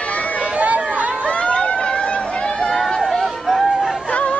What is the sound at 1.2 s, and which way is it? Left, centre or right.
Run, left.